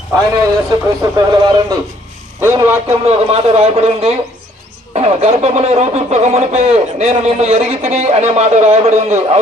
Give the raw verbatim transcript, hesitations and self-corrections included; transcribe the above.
ఆయన యేసు క్రీస్తు ప్రభుల వారండి. దేవుని వాక్యంలో ఒక మాట రాయబడి ఉంది, గర్భములో రూపింపక మునిపే నేను నిన్ను ఎరిగి తిని అనే మాట రాయబడి ఉంది.